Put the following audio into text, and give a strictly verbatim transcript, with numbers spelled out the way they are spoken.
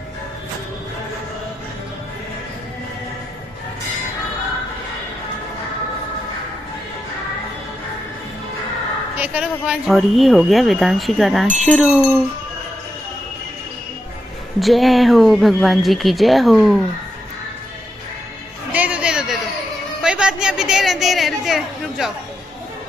ये करो भगवान जी। और ये हो गया वेदांशी का डांस शुरू। जय हो भगवान जी की जय हो। दे दो दे दो दे दो, कोई बात नहीं, अभी दे रहे हैं दे रहे हैं दे रहे हैं, रुक जाओ।